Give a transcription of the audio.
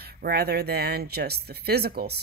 rather than just the physical.